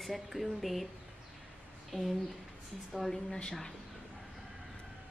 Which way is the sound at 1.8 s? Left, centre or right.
Centre.